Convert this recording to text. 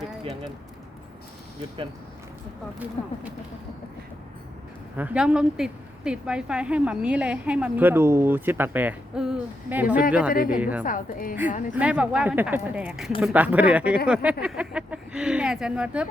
หยุดเสียงกัน หยุดกัน ตอบพี่น้อง ยอมลงติด Wi-Fi ให้หมามีเลยให้หมามี เพื่อดูชิดปากแปร เออแม่บอก เดี๋ยวแม่ก็จะได้เห็นลูกสาวตัวเองแล้วใน แม่บอกว่ามันปากบ่แดก มันปากแปร ที่แม่จะนวดเธอ